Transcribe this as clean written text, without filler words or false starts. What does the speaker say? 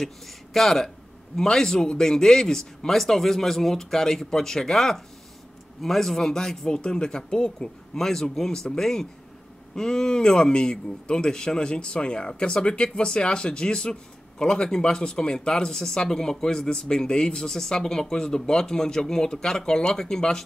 Cara, mais o Ben Davies, mais talvez mais um outro cara aí que pode chegar, mais o Van Dijk voltando daqui a pouco, mais o Gomes também. Meu amigo, estão deixando a gente sonhar. Eu quero saber o que que você acha disso. Coloca aqui embaixo nos comentários. Você sabe alguma coisa desse Ben Davies? Você sabe alguma coisa do Botman, de algum outro cara? Coloca aqui embaixo.